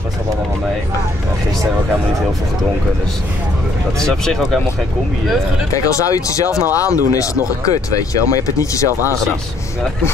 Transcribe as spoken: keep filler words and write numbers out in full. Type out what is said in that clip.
Dat valt allemaal wel mee. En gisteren hebben we ook helemaal niet heel veel gedronken, dus dat is op zich ook helemaal geen combi. Kijk, al zou je het jezelf nou aandoen, is het nog een kut, weet je wel. Maar je hebt het niet jezelf aangedaan. Precies.